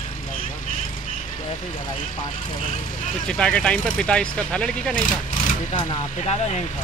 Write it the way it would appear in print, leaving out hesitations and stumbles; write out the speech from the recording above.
लगभग ऐसे ही जलाई 5-6 बजे। तो चिता के टाइम पे पिता इसका था लड़की का नहीं था? पिता ना, पिता तो यहीं था।